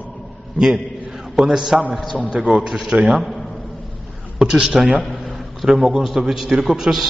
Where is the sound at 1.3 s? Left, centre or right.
Centre.